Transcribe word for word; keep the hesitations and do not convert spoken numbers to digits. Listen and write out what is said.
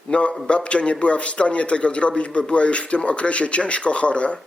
No, babcia nie była w stanie tego zrobić, bo była już w tym okresie ciężko chora.